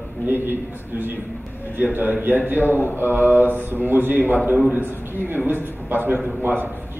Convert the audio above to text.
Некий эксклюзив где-то. Я делал с музеем одной улицы в Киеве выставку посмертных масок в